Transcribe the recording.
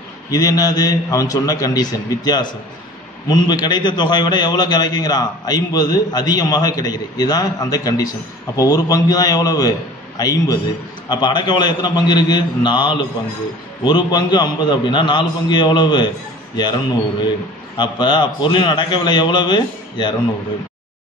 இது என்னது? அவன் சொன்ன கண்டிஷன், வித்தியாசம். முன்பு கிடைத்த தொகையை விட எவ்வளோ கிடைக்குங்கிறான்? 50 அதிகமாக கிடைக்கிறது. இதுதான் அந்த கண்டிஷன். அப்போ ஒரு பங்கு தான் எவ்வளவு? 50. அப்போ அடக்க விலை எத்தனை பங்கு இருக்குது? 4 பங்கு. ஒரு பங்கு 50 அப்படின்னா 4 பங்கு எவ்வளவு? 200. அப்போ அப்பொருளின் அடக்க விலை எவ்வளவு? 200.